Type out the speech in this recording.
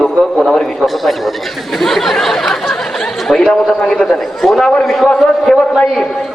लोक कोणावर विश्वासच नाही ठेवत नाही. पहिला मुद्दा सांगितलं त्याने, कोणावर विश्वासच ठेवत नाही.